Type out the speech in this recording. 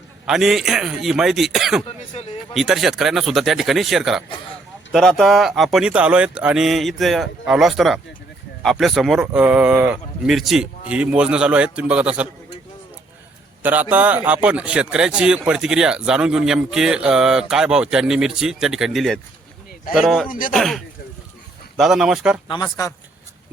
आणि ही माहिती इतर शेतकऱ्यांना सुद्धा त्या ठिकाणी शेअर करा. तर आता आपण इथं आलो आहेत आणि इथे आलो असताना आपल्यासमोर मिरची ही मोजणं चालू आहे, तुम्ही बघत असाल. तर आता आपण शेतकऱ्याची प्रतिक्रिया जाणून घेऊन नेमके काय भाव त्यांनी मिरची त्या ठिकाणी दिली आहेत. तर दादा, नमस्कार. नमस्कार.